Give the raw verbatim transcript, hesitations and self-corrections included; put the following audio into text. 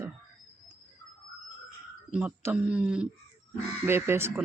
మొత్తం వేపేసుకున్న.